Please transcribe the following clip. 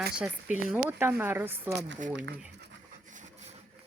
Наша спільнота на розслабоні.